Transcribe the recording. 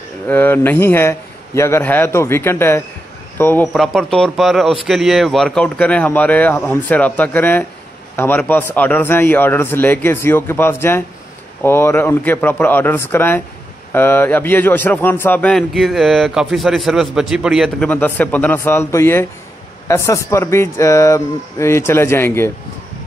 नहीं है या अगर है तो वीकेंड है, तो वो प्रॉपर तौर पर उसके लिए वर्कआउट करें, हमसे राब्ता करें। हमारे पास ऑर्डर्स हैं, ये ऑर्डर्स लेके सीईओ के पास जाएं और उनके प्रॉपर ऑर्डर्स कराएं। अब ये जो अशरफ खान साहब हैं, इनकी काफ़ी सारी सर्विस बची पड़ी है, तकरीबन 10 से 15 साल, तो ये एसएस पर भी ये चले जाएंगे।